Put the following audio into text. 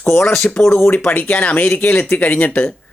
സ്കോളർഷിപ്പോടുകൂടി പഠിക്കാൻ അമേരിക്കയിൽ എത്തിക്കഴിഞ്ഞിട്ട്.